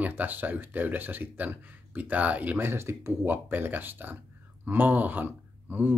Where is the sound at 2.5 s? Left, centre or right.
Right.